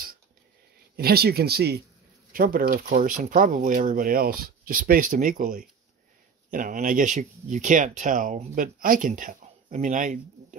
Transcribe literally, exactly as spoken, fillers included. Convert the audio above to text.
And as you can see, Trumpeter, of course, and probably everybody else, just spaced them equally. You know, and I guess you, you can't tell, but I can tell. I mean, I,